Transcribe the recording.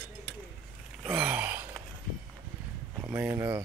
I mean,